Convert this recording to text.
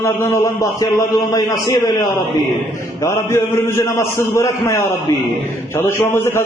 Olan bahtiyarlardan olmayı nasip eyle ya Rabbi. Ya Rabbi, ömrümüzü namazsız bırakma ya Rabbi. Çalışmamızı.